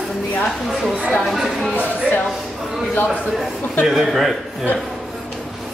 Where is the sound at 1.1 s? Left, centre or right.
Centre.